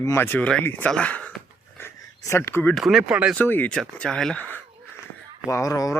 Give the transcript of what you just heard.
माझी राहिली. चला, सटकू बिटकू नाही पडायचो याच्यात चाहायला. वावर वावर.